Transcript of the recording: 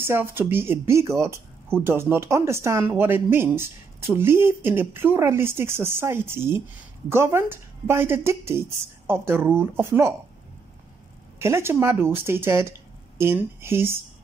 Himself to be a bigot who does not understand what it means to live in a pluralistic society governed by the dictates of the rule of law, Kelechi Madu stated in his